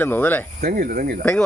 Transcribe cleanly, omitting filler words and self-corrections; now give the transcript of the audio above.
അല്ലേ? തെങ്ങില്ല, തെങ്ങില്ല. തെങ്ങ്.